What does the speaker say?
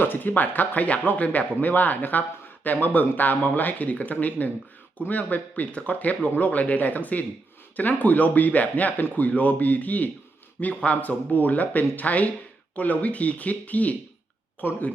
จดสิทธิบัตรครับใครอยากลอกเลียนแบบผมไม่ว่านะครับ แต่มาเบิ่งตามองและให้เครดิตกันสักนิดหนึ่งคุณไม่ต้องไปปิดสกอตเทปลวงโลกอะไรใดๆทั้งสิ้น ฉะนั้นขุยโรบีแบบเนี้ยเป็นขุยโรบีที่มีความสมบูรณ์และเป็นใช้กลวิธีคิดที่ คนอื่น